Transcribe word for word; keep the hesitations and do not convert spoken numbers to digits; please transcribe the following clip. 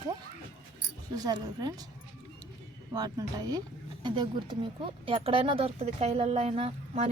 చూసారు కదా ఫ్రెండ్స్, వాటి ఉంటాయి. ఇదే గుర్తు మీకు. ఎక్కడైనా దొరుకుతుంది, కైలల్లో అయినా మన.